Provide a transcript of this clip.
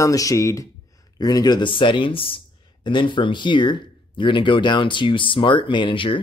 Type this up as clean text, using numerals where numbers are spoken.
On the shade, you're going to go to the settings, and then from here, you're going to go down to Smart Manager.